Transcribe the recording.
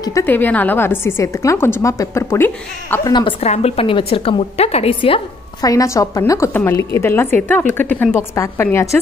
கிட்ட தேவையான அளவு அரிசி சேர்த்துக்கலாம். கொஞ்சமாக பெப்பர் பொடி, அப்புறம் நம்ம ஸ்கிராம்பிள் பண்ணி வச்சிருக்க முட்டை, கடைசியாக ஃபைனாக சாப் பண்ண கொத்தமல்லி, இதெல்லாம் சேர்த்து அவளுக்கு tiffin box back பண்ணியாச்சு.